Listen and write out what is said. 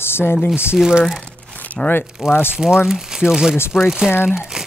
Sanding sealer. All right, last one. Feels like a spray can.